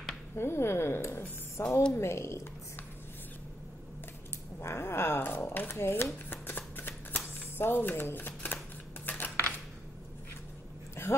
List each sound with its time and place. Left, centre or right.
0.4 s speech: left
4.6 s speech: left
6.3 s shuffling cards: left
9.0 s dishes: left
11.0 s a sound: left